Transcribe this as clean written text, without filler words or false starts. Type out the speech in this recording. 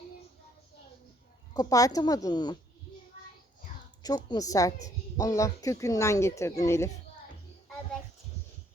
Kopartamadın mı? Çok mu sert? Allah, kökünden getirdin Elif. Evet.